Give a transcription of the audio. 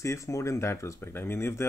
Safe mode in that respect. I mean, if there